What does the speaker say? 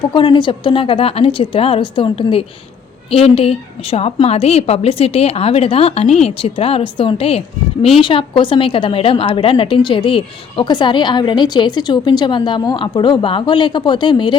ఒప్పుకోనని చెప్తున్నా కదా అని చిత్ర అరుస్తూ ఉంటుంది. ఏంటి షాప్ మాది, పబ్లిసిటీ ఆవిడదా అని చిత్ర అరుస్తూ ఉంటే, మీ షాప్ కోసమే కదా మేడం ఆవిడ నటించేది, ఒకసారి ఆవిడని చేసి చూపించమందాము, అప్పుడు బాగోలేకపోతే మీరే.